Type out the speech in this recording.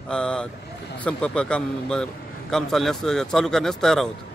संप काम चालू करण्यास तयार आहोत.